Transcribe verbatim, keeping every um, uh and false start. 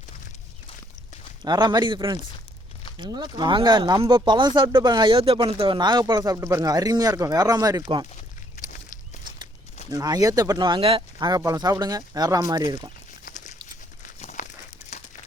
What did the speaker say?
வேற மாதிரி இது ஃப்ரெண்ட்ஸ். வாங்க, நம்ம பழம் சாப்பிட்டு பாருங்க. அயோத்தியா பழத்தை, நாகப்பழம் சாப்பிட்டு பாருங்க, அருமையாக இருக்கும், வேற மாதிரி இருக்கும். நான் அயோத்தியாப்பட்டினம் வாங்க, நாகப்பழம் சாப்பிடுங்க, வேற மாதிரி இருக்கும்.